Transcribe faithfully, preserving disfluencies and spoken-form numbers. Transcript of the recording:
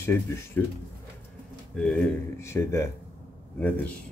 Şey düştü. Ee, şeyde nedir?